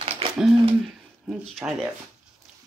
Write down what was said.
Let's try this.